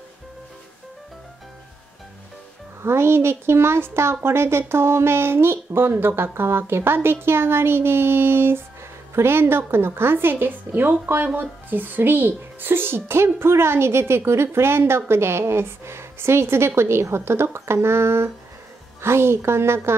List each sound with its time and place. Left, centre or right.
2.8 s speech: right